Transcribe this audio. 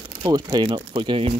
Always paying up for games.